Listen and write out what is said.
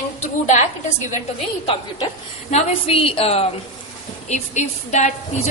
Through DAC it is given to the computer. Now if that